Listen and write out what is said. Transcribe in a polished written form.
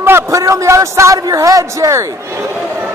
Up. Put it on the other side of your head, Jerry.